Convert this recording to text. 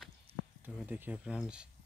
तो देखिए फ्रेंड्स।